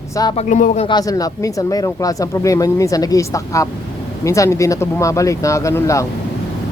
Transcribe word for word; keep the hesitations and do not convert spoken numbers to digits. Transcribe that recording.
Sa pag lumuwag ang castle nut, minsan mayroong clutch. Ang problema, minsan nag-i-stack up. Minsan hindi na to bumabalik, na ganun lang.